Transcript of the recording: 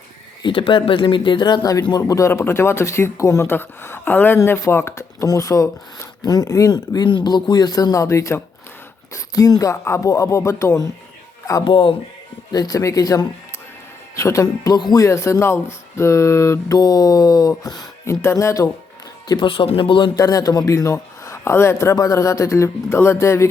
І тепер безлімітний інтернет навіть буде працювати в всіх комнатах. Але не факт, тому що він блокує сигнал, дивіться. Стінка або бетон, або десь там якийсь там, що там блокує сигнал до інтернету, типу, щоб не було інтернету мобільного. Але треба держати телефон, але де.